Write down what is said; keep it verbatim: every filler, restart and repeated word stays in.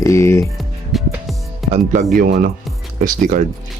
I-unplug yung ano, S D card.